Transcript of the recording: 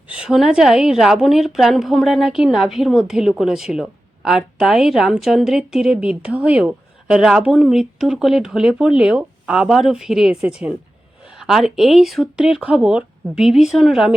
শোনা যায় রাবণের প্রাণভোমরা নাকি নাভির মধ্যে লুকোনো ছিল, আর তাই রামচন্দ্রের তীরে বিদ্ধ হয়েও রাবণ মৃত্যুর কোলে ঢলে পড়লেও আবারও ফিরে এসেছেন। আর এই সূত্রের খবর বিভীষণ রামের।